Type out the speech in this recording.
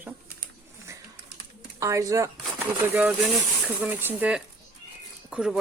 Ayrıca burada gördüğünüz kızım için de kuru.